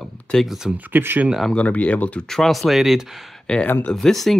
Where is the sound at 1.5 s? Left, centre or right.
Left.